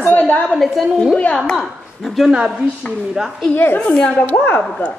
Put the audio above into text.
Wenda habonetse n'undi uyama, nabyo nabyishimira. Yes. Se umuntu yanga guhabwa?